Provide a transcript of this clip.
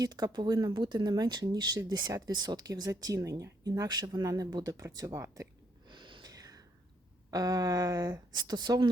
Сітка повинна бути не менше ніж 60% затінення, інакше вона не буде працювати. Стосовно